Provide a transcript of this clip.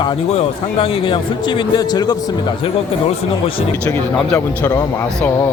아니고요. 상당히 그냥 술집인데 즐겁습니다. 즐겁게 놀 수 있는 곳이니 저기 남자분처럼 와서.